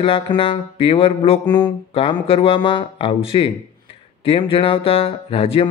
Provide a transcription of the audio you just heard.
લાખના પેવર બ્લોકનું કામ કરવામાં આવશે તેમ જણાવતા રાજ્ય.